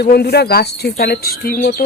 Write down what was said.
বন্ধুরা, গাছ ঠিক তাহলে ঠিক মতো।